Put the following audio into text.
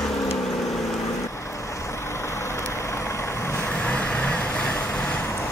(no speech)